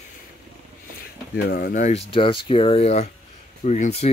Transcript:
You know, a nice desk area. We can see